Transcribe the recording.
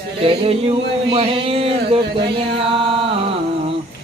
Sharayu Mahendra Tanaya.